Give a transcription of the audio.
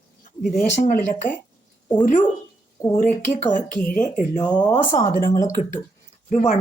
വിദേശങ്ങളിലൊക്കെ ഒരു കൂരയ്ക്ക് കീഴെ എല്ലാ സാധനങ്ങളും കിട്ടും. ഒരു.